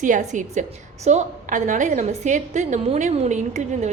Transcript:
Chia seeds. So அதனால் இதை நம்ம சேர்த்து இந்த மூணே மூணு இன்க்ரீடியன்ட்.